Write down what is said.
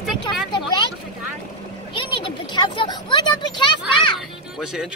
Big house the break. You need a big house. What the big house that? Where's the entrance?